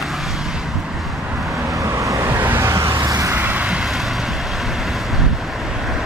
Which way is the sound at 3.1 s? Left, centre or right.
Right.